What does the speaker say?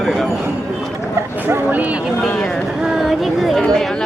Truly India เออนี่คืออินเดีย